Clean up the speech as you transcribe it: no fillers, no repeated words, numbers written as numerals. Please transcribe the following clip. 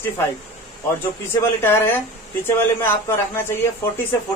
65। और जो पीछे वाले टायर है, पीछे वाले में आपका रखना चाहिए 40 से।